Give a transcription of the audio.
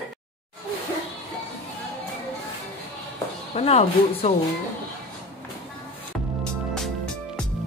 Panago so.